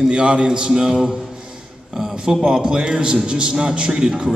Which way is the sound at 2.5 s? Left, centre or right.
Right.